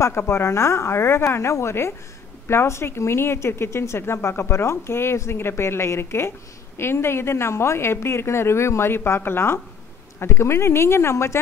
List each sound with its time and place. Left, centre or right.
0.0 s speech: left